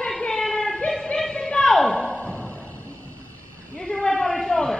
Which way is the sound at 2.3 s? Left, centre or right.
Right.